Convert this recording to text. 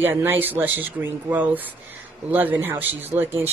Got nice luscious green growth. Loving how she's looking.